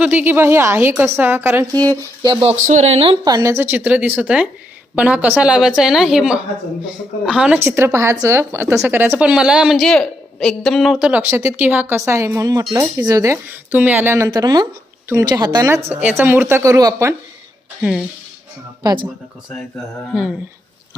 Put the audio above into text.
होती की बा हे आहे कसा, कारण की या बॉक्सवर आहे ना पाण्याचं चित्र दिसत आहे, पण हा कसा लावायचा आहे ना हे हा ना, चित्र पाहायचं तसं करायचं, पण मला म्हणजे एकदम नव्हतं लक्षात येत की हा कसा आहे, म्हणून म्हटलं की जाऊ द्या, तुम्ही आल्यानंतर मग तुमच्या हातानंच याचा मूर्त करू आपण. पाच. आता कसं आहे तर हा.